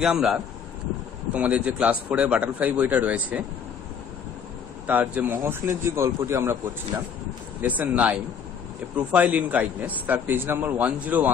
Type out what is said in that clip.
আমরা তোমাদের যে ক্লাস 4-এর বাটারফ্লাই বইটা রয়েছে, তার যে মহসিনের যে গল্পটি আমরা পড়ছিলাম, lesson 9 a profile in kindness, তার পেজ নাম্বার 101।